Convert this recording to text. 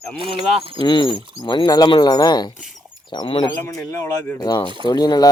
தான். மண் நல்ல மண் தானே? சம்மனு. நல்ல மண் இல்லை, அவ்வளோ. அதான் தொழி நல்லா.